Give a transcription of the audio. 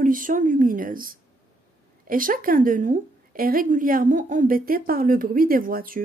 Pollution lumineuse. Et chacun de nous est régulièrement embêté par le bruit des voitures.